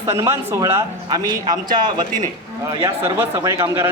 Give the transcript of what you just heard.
सन्मान सोहळा आम्ही आमच्या वतीने या सर्व सफाई कामगारांना.